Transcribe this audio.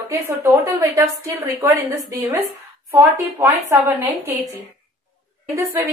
Okay, so total weight of steel required in this beam is 40.79 kg. In this way we